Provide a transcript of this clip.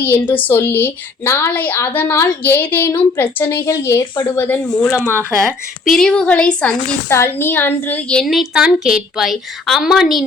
என்று சொல்லி நாளை அதனால் ஏதேனும் பிரச்சனைகள் ஏற்படுவதன் மூலமாக பிரிவுகளை சந்தித்தால் நீ அன்று என்னைத்தான் கேட்பாய், அம்மா நீ.